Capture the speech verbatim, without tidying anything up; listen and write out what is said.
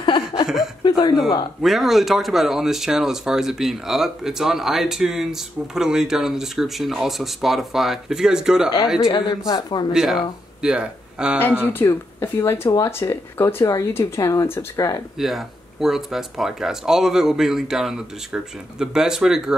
We learned a lot. Um, we haven't really talked about it on this channel as far as it being up. It's on iTunes. We'll put a link down in the description. Also Spotify. If you guys go to iTunes, Every other platform as yeah, well. Yeah. Um, And YouTube. If you like to watch it, go to our YouTube channel and subscribe. Yeah. World's Best Podcast. All of it will be linked down in the description. The best way to grow